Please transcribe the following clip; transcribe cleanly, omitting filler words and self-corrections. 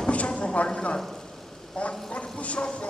Contribution from alumni, on contribution from.